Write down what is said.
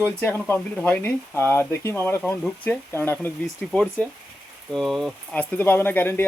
চলছে, এখন কমপ্লিট হয়নি। আর দেখি মামারা কখন ঢুকছে, কারণ এখনো বৃষ্টি পড়ছে, তো আসতে তো পারবে না গ্যারেন্টি।